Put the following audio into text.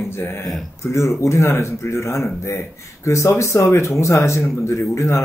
이제 분류를 우리나라에서는 분류를 하는데 그 서비스업에 종사하시는 분들이 우리나라.